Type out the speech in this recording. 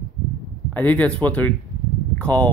I think that's what they're called.